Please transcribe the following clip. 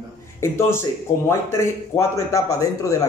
Entonces, como hay cuatro etapas dentro de la